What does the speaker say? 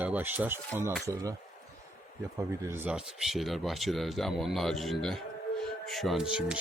Başlar. Ondan sonra yapabiliriz artık bir şeyler bahçelerde ama onun haricinde şu an için bir